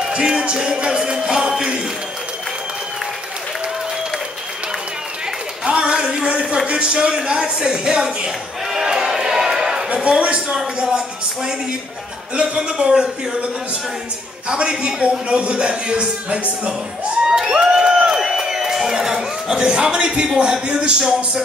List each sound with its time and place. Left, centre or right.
0.1 s a man's voice: centre
5.7 s a man's voice: right
8.8 s music: centre
10.0 s a man's voice: right
12.4 s a man's voice: right
14.5 s a man's voice: right
17.3 s crowd: centre
18.1 s a sound: centre
20.6 s a man's voice: right